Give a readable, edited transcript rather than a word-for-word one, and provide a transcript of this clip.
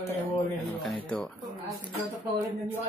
Makan itu.